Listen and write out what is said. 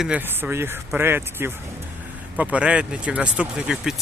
Своїх предків, попередників, наступників.